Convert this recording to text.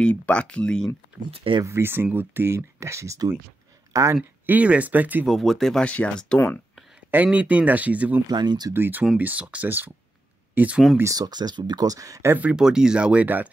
Battling with every single thing that she's doing. And irrespective of whatever she has done, anything that she's even planning to do, it won't be successful. It won't be successful because everybody is aware that.